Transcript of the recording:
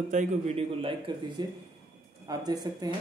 बताइए कि वीडियो को लाइक कर दीजिए। आप देख सकते हैं।